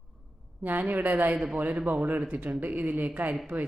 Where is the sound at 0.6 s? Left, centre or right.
Right.